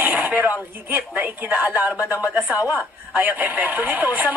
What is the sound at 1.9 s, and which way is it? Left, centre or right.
Speech, left.